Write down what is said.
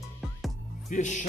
Fechado.